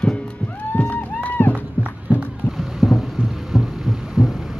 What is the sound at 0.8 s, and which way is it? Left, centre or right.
Run, left.